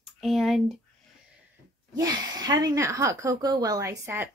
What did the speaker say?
And yeah, having that hot cocoa while I sat